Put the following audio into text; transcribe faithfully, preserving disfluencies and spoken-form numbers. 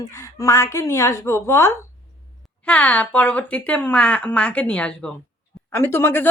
মাকে নিয়ে আসবো বল। হ্যাঁ, পরবর্তীতে মা মাকে নিয়ে আসবো। আমি তোমাকে।